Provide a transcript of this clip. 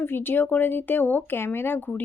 Video করে দিতে ও camera ঘুরিয়ে।